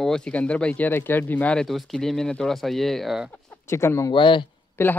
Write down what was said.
वो सिकंदर भाई कह रहे कैट बीमार है, तो उसके लिए मैंने थोड़ा सा ये चिकन मंगवाया है। फिलहाल।